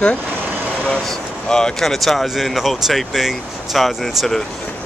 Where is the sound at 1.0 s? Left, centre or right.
Centre.